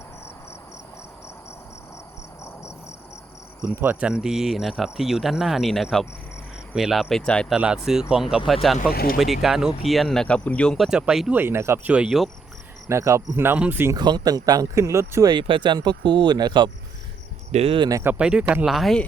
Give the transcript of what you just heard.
คุณพ่อจันดีนะครับ ที่อยู่ด้านหน้านี่นะครับ เวลาไปจ่ายตลาดซื้อของกับพระอาจารย์พระครูบดิกานุเพียรนะครับ คุณโยมก็จะไปด้วยนะครับ ช่วยยก นะครับนำสิ่งของต่างๆ ขึ้นรถช่วยพระอาจารย์พระครูนะครับ เด้อนะครับ ไปด้วยกันหลาย